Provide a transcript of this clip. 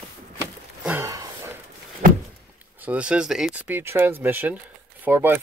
So this is the 8-speed transmission, 4x4.